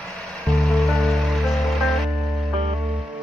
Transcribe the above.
(no speech)